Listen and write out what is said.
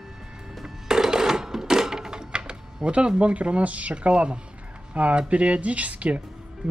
Вот этот бункер у нас с шоколадом. Периодически